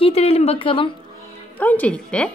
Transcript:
Giydirelim bakalım. Öncelikle